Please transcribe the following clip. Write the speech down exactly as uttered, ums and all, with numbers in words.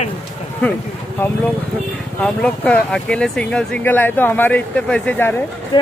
हम लोग हम लोग अकेले सिंगल सिंगल आए तो हमारे इतने पैसे जा रहे हैं।